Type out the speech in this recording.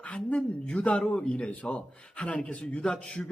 않는 유다로 인해서 하나님께서 유다 주변